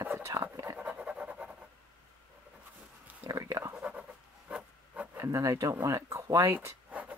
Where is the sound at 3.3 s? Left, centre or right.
Right.